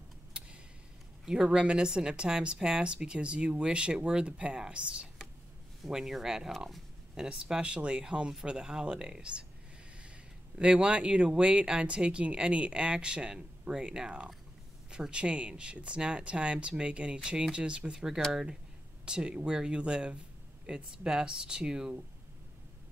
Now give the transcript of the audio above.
You're reminiscent of times past because you wish it were the past when you're at home, and especially home for the holidays. They want you to wait on taking any action right now for change. It's not time to make any changes with regard to where you live. It's best to